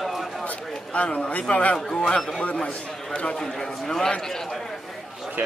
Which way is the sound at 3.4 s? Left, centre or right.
Centre.